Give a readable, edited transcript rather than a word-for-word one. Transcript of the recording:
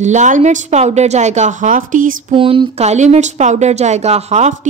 लाल मिर्च पाउडर जाएगा half tea spoon, काली मिर्च पाउडर जाएगा हाफ।